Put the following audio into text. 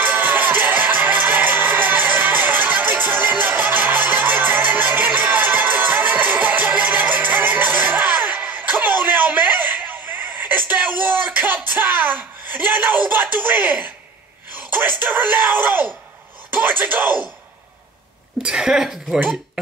Let's get it. Let's get it. Yeah, we turning up. Yeah, we turning up. Give me fire, we turning up. Yeah, we turning up. Come on now, man. It's that World Cup time. Y'all know who about to win. Cristiano Ronaldo, Portugal. That boy.